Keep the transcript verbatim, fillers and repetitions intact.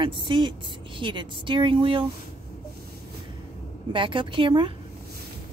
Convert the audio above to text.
Front seats, heated steering wheel, backup camera.